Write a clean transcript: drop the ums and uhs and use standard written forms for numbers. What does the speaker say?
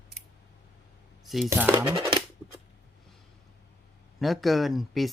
43 เนื้อเกินปี